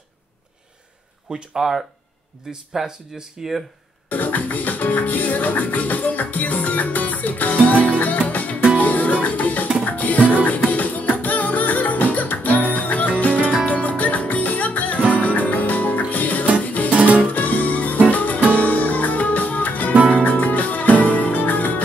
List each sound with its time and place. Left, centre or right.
1.6 s speech: centre
4.1 s music: left
16.9 s music: right
17.3 s music: left